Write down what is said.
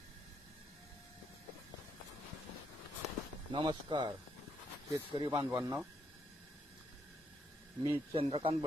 नमस्कार शेतकरी बांधवांनो, मी चंद्रकांत.